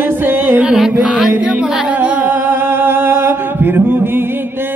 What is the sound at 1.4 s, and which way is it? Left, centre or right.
Speech, right.